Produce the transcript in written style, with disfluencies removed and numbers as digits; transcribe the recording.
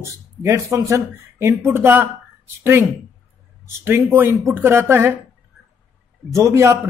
Gets function input the string, string को input कराता है। जो भी आप।